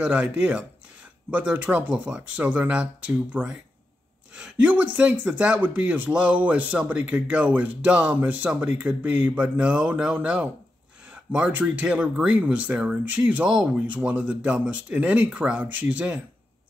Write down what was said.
Good idea, but they're Trumplafucks, so they're not too bright. You would think that that would be as low as somebody could go, as dumb as somebody could be, but no, no, no. Marjorie Taylor Greene was there, and she's always one of the dumbest in any crowd she's in.